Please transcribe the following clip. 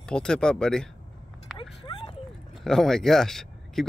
Pull tip up, buddy. I'm trying. Oh my gosh. Keep